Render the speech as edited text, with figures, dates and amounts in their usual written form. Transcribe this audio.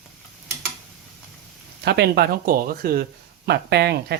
ถ้าเป็นปาท่องโก๋ก็คือหมักแป้งค